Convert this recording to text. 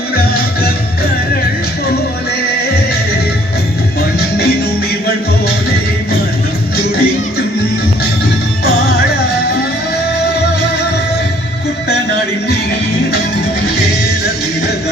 അനുരാഗക്കരൾ പോലെ മണ്ണിനും ഇവൾ പോലെ മനം തുടിക്കും. പാടാ കുട്ടനാടിൻ നീണം. കേരനിരക.